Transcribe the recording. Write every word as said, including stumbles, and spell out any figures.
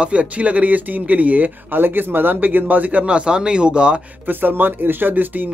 काफी अच्छी लग रही है इस टीम के लिए। हालांकि इस मैदान पे गेंदबाजी करना आसान नहीं होगा। फिर सलमान इरशाद इस टीम।